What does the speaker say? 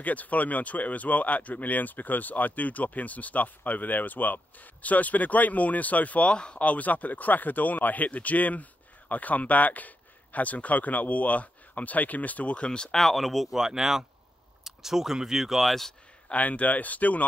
Forget to follow me on Twitter as well, @dripmillions, because I do drop in some stuff over there as well. So it's been a great morning so far. I was up at the crack of dawn. I hit the gym, I come back, had some coconut water. I'm taking Mr. Wookums out on a walk right now, talking with you guys, and it's still